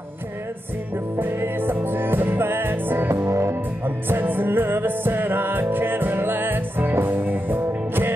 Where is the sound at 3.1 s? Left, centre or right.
Right.